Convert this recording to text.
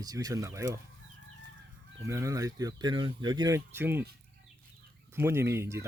지으셨나 봐요. 보면은 아직도 옆에는 여기는 지금 부모님이 이제.